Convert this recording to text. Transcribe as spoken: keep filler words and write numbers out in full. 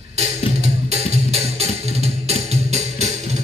(no speech)